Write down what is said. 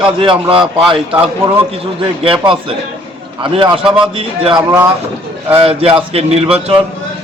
কাজে আমরা পাই, তারপরেও কিছু যে গ্যাপ আছে, আমি আশাবাদী যে আমরা যে আজকের নির্বাচন।